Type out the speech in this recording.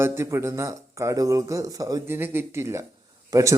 വിഭാഗത്തിൽപ്പെടുന്ന കാർഡുകൾക്ക് സൗജന്യ കിറ്റില്ല. പക്ഷെ.